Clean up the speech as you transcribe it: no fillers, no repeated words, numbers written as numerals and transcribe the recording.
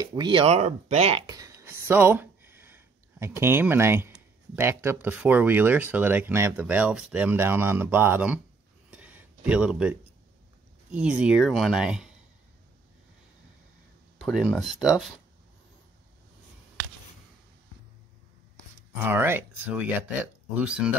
We are back. So I came and I backed up the four-wheeler so that I can have the valve stem down on the bottom. Be a little bit easier when I put in the stuff. All right, so we got that loosened